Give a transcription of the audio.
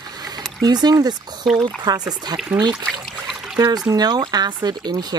Using this cold process technique, there's no acid in here.